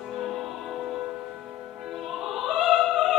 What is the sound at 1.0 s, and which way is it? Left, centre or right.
Music, centre.